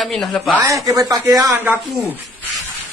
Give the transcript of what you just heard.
Aminah lepas. Maeh ke pakaian kaku.